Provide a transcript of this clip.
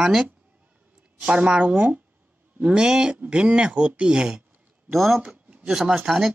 परमाणुओं में भिन्न होती है। दोनों जो समस्थानिक।